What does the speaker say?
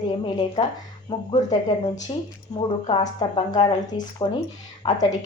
ఏమీ లేక ముగ్గురు దగ్గర నుంచి మూడు కాస్త బంగారాలు తీసుకొని అతడికి.